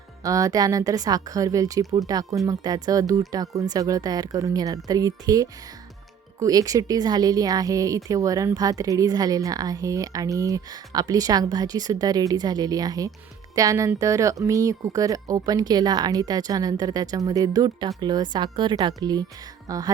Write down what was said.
त्यानंतर साखर, वेलची पूड टाकून मग त्याचं दूध टाकून सगळं तयार करून घेणार. तर इथे एक शिट्टी झालेली आहे, इथे वरण भात रेडी झालेला आहे आणि आपली शाकभाजीसुद्धा रेडी झालेली आहे. त्यानंतर मी कुकर ओपन केला आणि त्याच्यानंतर त्याच्यामध्ये दूध टाकलं, साखर टाकली.